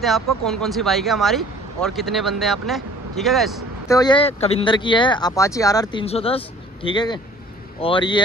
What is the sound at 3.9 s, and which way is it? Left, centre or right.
Speech, centre.